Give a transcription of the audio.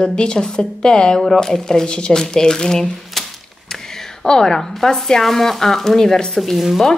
17,13 euro. Ora passiamo a Universo Bimbo.